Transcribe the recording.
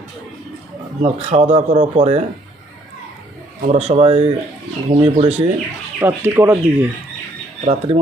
আপনার খাওয়া দাওয়া করার পরে আমরা সবাই ঘুমিয়ে পড়েছি। রাত্রি কটার দিকে? রাত্রি।